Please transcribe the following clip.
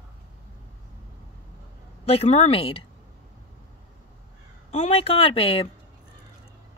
Like mermaid. Oh my God, babe.